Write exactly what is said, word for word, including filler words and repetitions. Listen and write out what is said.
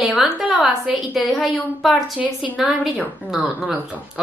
Levanta la base y te deja ahí un parche sin nada de brillo. No, no me gustó.